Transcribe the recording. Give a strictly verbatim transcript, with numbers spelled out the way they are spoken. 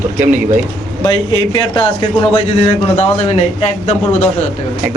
কেমনি কি ভাই? ভাই এই পেয়ারটা আজকে কোনো ভাই যদি নেয়, কোনো দামাদামি নেই, একদম পড়বে দশ হাজার টাকা। একদম।